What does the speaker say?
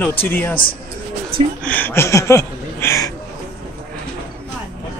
2DS.